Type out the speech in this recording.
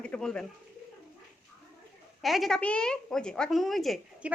একটু বলবেন। এই যে তাপি, ওই যে এখন ওই যে।